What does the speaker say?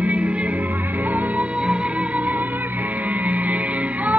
(no speech)